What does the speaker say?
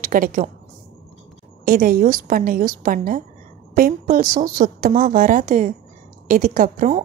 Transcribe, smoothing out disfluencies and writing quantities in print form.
கிடைக்கும். இதை யூஸ் பண்ண யூஸ் பண்ண பிம்பிள்ஸும் சுத்தமாக வராது. இதுக்கப்புறம்.